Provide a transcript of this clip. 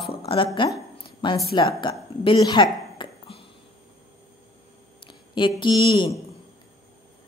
അതൊക്കെ മനസ്സിലാക്കുക. ബിൽ ഹക്ക്, യക്കീൻ.